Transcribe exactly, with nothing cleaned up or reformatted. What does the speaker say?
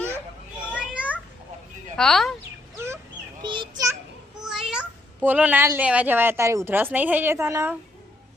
હા, પોલો ના લેવા જવાય, તારી ઉધરસ નહીં થઈ જતા ને.